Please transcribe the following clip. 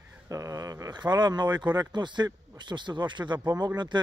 Hvala vam na ovoj korektnosti što ste došli da pomognete.